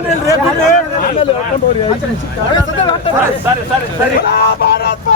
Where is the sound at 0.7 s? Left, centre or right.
Left.